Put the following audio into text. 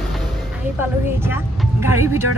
আহি পালোহি এতিয়া গাড়ীৰ ভিতৰত।